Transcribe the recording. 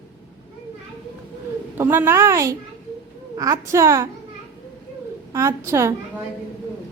তোমরা নাই? আচ্ছা আচ্ছা।